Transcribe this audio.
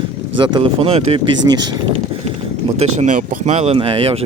Зателефоную тобі пізніше, бо ти ще не опохмелений, а я вже.